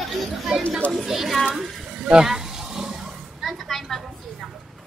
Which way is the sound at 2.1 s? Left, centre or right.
Centre.